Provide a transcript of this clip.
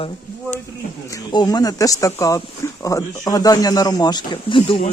Бувають різні речі. О, в мене теж така гадання на ромашки. Не думаю.